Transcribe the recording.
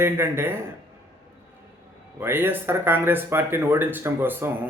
ఏంటంటే వైఎస్ఆర్ కాంగ్రెస్ పార్టీని ఓడించడం కోసం.